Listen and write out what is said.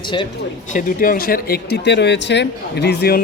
সে দুটি অংশের একটিতে রয়েছে রিজিয়ন।